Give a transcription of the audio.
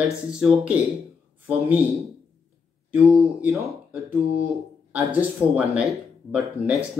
It's okay for me to adjust for one night, but next.